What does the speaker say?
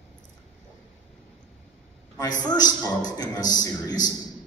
My first book in this series